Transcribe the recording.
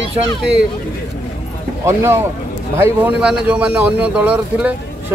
ଦେଇଛନ୍ତି ଅନ୍ୟ ଭାଇ ଭଉଣୀମାନେ ଯେଉଁମାନେ ଅନ୍ୟ ଦଳର ଥିଲେ।